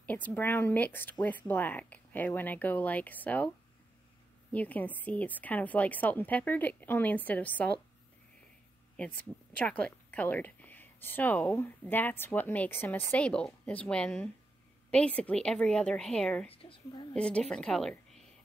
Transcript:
It's brown mixed with black. Okay, when I go like so, you can see it's kind of like salt and peppered, only instead of salt, it's chocolate colored. So that's what makes him a sable, is when basically every other hair is a different color.